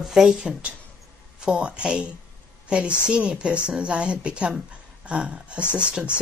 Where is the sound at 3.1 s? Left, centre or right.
Centre.